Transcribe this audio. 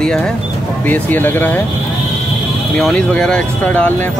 दिया है और बेस ये लग रहा है। मेयोनीज वगैरह एक्स्ट्रा डाल लें।